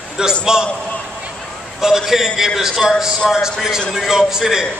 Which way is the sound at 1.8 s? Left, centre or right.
Centre.